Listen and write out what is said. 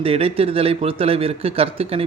இந்த இடைத்தேர்தலை பொறுத்தளவிற்கு கருத்து கணிப்பு.